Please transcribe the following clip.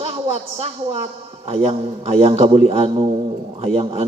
Sahwat, sahwat, hayang hayang kabeli anu, hayang anu.